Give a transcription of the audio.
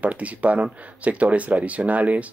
Participaron sectores tradicionales.